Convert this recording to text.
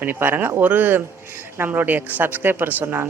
பண்ணி பாருங்கள். ஒரு நம்மளுடைய சப்ஸ்கிரைபர் சொன்னாங்க.